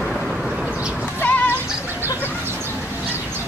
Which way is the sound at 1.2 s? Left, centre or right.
Centre.